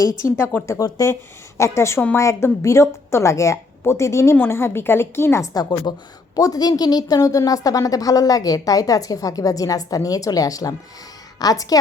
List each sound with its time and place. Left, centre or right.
0.0 s speech: left
0.8 s a woman's voice: left
1.5 s a woman's voice: left
5.4 s a woman's voice: left